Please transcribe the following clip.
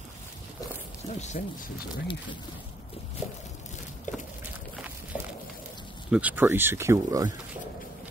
There's no sensors or anything. Looks pretty secure though.